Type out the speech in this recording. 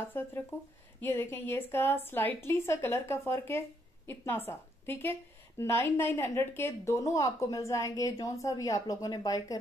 साथ साथ रखो। ये देखें, ये इसका स्लाइटली सा कलर का फर्क है, इतना सा, ठीक है। 900 के दोनों आपको मिल जाएंगे, जौन सा भी आप लोगों ने बाय।